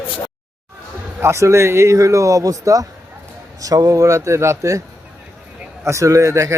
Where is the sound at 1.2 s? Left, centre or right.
Right.